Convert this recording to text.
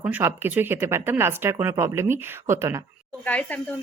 সব কিছুই খেতে পারতাম, লাস্টে আর কোনো প্রবলেমই হতো না। তো গাইস, আমি তখন